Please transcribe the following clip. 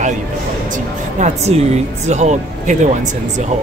里的环境。那至于之后配对完成之后，